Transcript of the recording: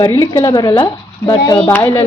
ಬರೀಲಿಕ್ಕೆಲ್ಲ ಬರಲ್ಲ, ಬಟ್ ಬಾಯಲ್ಲೆಲ್ಲ.